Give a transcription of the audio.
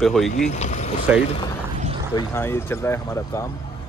पे होएगी उस साइड। तो यहाँ ये चल रहा है हमारा काम।